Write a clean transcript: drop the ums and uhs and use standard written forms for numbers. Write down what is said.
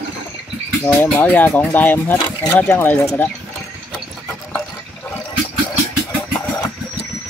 Rồi em mở ra còn tay em hết trắng lại được rồi đó.